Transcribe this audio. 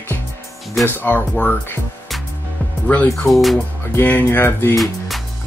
This artwork, really cool. Again, you have the